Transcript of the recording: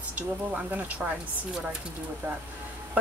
It's doable. I'm going to try and see what I can do with that.